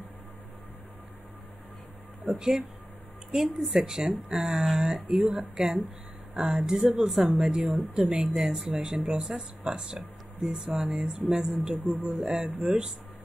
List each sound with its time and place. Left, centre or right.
2.2 s speech: centre